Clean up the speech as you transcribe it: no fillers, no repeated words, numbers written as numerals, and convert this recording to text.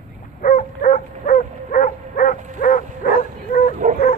(no speech)